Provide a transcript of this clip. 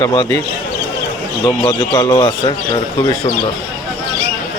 মাদি, দমবাজু কালো আছে আর খুবই সুন্দর।